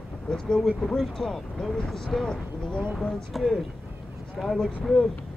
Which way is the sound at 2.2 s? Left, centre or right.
Centre.